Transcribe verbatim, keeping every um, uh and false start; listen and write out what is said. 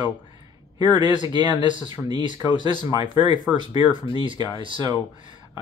So here it is again. This is from the East Coast. This is my very first beer from these guys. So.